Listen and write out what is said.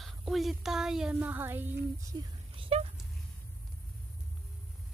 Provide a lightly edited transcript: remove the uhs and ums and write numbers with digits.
Улітає на Гаїті. Все.